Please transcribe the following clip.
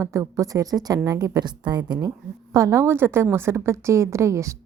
ಮತ್ತು ಉಪ್ಪು ಸೇರಿಸಿ ಚೆನ್ನಾಗಿ ಬೆರೆಸ್ತಾ ಇದ್ದೀನಿ. ಪಲಾವು ಜೊತೆ ಮೊಸರು ಬಜ್ಜಿ ಇದ್ದರೆ ಎಷ್ಟು.